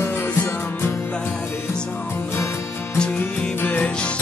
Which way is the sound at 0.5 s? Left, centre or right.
Left.